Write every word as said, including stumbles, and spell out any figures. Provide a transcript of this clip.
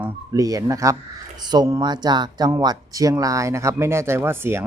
เหรียญนะครับ ส่งมาจากจังหวัดเชียงรายนะครับ ไม่แน่ใจว่าเสียง